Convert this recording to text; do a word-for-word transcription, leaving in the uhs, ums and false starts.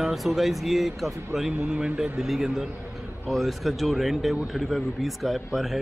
So guys, ये काफ़ी पुरानी मोनूमेंट है दिल्ली के अंदर और इसका जो रेंट है वो thirty five rupees का है पर हेड।